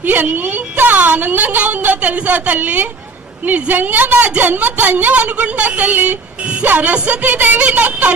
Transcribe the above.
ఎంత ఆనందంగా ఉందో తెలుసా తల్లి. నిజంగా నా జన్మ ధన్యం అనుకుంటున్నా తల్లి. సరస్వతీదేవి నా.